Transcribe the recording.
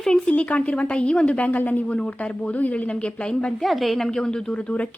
Friends, ಇಲ್ಲಿ ಕಾಣ್ತಿರುವಂತಹ ಈ ಒಂದು ಬ್ಯಾಂಗಲ್ನ ನೀವು ನೋಡ್ತಾ ಇರಬಹುದು. ಇದರಲ್ಲಿ ನಮಗೆ ಪ್ಲೈನ್ ಬಂದಿದೆ, ಆದರೆ ನಮಗೆ ಒಂದು ದೂರ ದೂರಕ್ಕೆ.